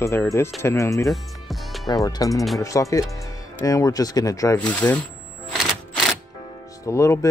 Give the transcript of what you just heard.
So there it is, 10 millimeter. Grab our 10 millimeter socket, and we're just going to drive these in just a little bit.